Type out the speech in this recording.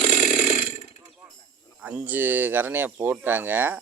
5 கரணையாக போட்டாங்க.